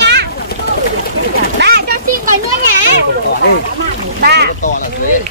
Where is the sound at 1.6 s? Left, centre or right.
Right.